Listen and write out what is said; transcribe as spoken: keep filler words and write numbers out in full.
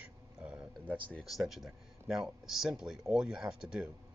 Uh, and that's the extension there. Now, simply, all you have to do